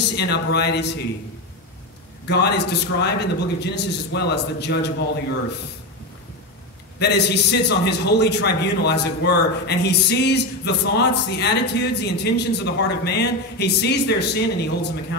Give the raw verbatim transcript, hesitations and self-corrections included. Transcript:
And upright is he. God is described in the book of Genesis as well as the judge of all the earth. That is, he sits on his holy tribunal, as it were, and he sees the thoughts, the attitudes, the intentions of the heart of man. He sees their sin and he holds them accountable.